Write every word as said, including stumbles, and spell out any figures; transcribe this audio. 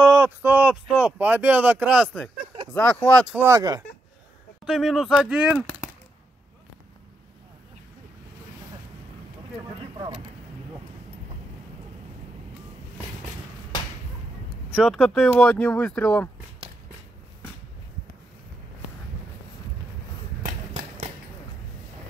Стоп, стоп, стоп. Победа красных. Захват флага. Ты минус один. Четко ты его одним выстрелом.